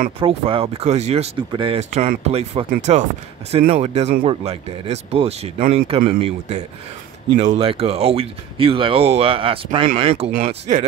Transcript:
A profile because you're stupid ass trying to play fucking tough. I said, no, it doesn't work like that. That's bullshit. Don't even come at me with that. You know, like, he was like, oh, I sprained my ankle once. Yeah,